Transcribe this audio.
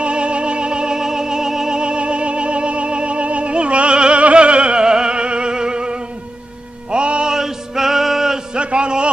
Այսպես է։